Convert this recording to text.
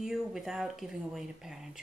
You without giving away the pattern.